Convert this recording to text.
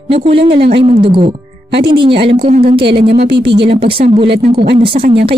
Na kulang na lang ay magdugo at hindi niya alam kung hanggang kailan niya mapipigil ang pagsambulat ng kung ano sa kanyang.